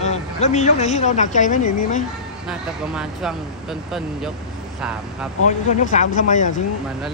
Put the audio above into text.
แล้วมียกไหนที่เราหนักใจไหมเนี่ยมีไหม น่าจะประมาณช่วงต้นยก3ครับ อ๋อช่วงยก3ทำไมอ่ะถึง เหมือนว่า